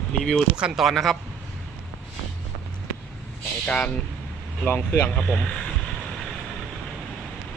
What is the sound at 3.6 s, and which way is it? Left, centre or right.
Speech, centre.